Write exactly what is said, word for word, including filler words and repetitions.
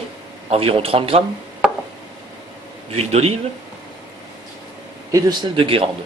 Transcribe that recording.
Environ trente grammes, d'huile d'olive et de sel de Guérande.